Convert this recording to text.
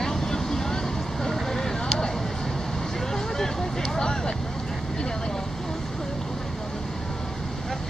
Just play with your toys. Just play with your toys yourself, but you know, like the pool's closed in my building now.